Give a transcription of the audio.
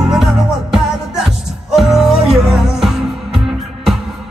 Another one by the dust. Oh yeah.